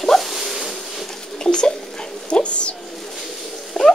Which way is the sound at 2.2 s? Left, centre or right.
Left.